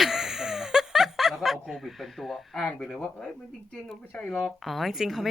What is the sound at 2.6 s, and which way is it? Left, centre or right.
Speech, centre.